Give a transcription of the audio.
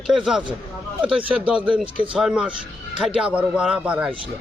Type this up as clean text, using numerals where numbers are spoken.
Case আছে, হয়তো সে 10 দিন কি 6 মাস খাইতে আবারও বাড়া আসলো।